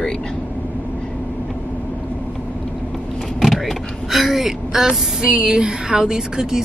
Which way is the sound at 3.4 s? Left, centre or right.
Centre.